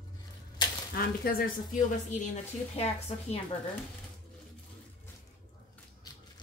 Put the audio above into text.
Because there's a few of us eating the 2 packs of hamburger.